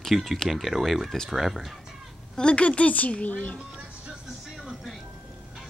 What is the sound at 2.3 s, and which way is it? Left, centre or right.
A woman's voice, left.